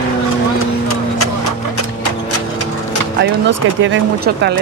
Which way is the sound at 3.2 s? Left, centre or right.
Right.